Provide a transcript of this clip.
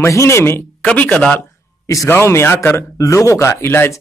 महीने में कभी कदार इस गांव में आकर लोगों का इलाज।